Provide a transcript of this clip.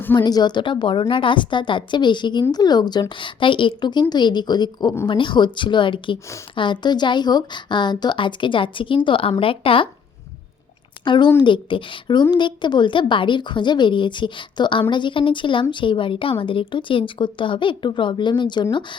মানে যতটা বড় না রাস্তা, তার চেয়ে বেশি কিন্তু লোকজন, তাই একটু কিন্তু এদিক ওদিক মানে হচ্ছিলো আর কি। তো যাই হোক, তো আজকে যাচ্ছি কিন্তু আমরা একটা রুম দেখতে। রুম দেখতে বলতে বাড়ির খোঁজে বেরিয়েছি। তো আমরা যেখানে ছিলাম সেই বাড়িটা আমাদের একটু চেঞ্জ করতে হবে একটু প্রবলেমের জন্য।